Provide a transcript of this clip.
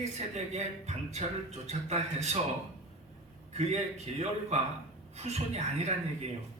멜기세덱의 반차를 쫓았다 해서 그의 계열과 후손이 아니란 얘기예요.